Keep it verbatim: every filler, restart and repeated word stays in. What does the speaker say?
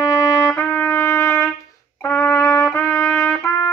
(no speech)